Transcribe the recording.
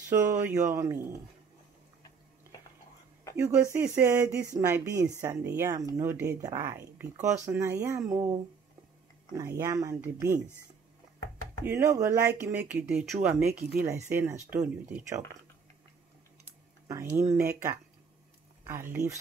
So yummy. You go see say this my beans and the yam no dey dry, because na yam o, na yam and the beans. You no go like make you dey chew am make e be like say na stone you dey chop. Na him make am I leave.